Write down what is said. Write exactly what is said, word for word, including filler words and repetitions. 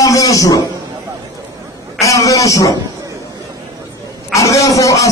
Am very sure. I am very sure. And therefore,